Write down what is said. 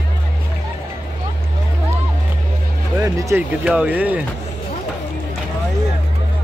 ओए नीचे गिर जाओगे।